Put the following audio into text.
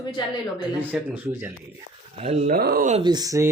વિચાર લઈ લો પેલા. અભિષેકનું શું ચાલી? હેલો અભિષેક.